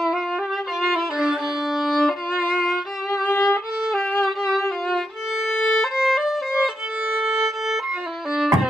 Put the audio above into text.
(no speech)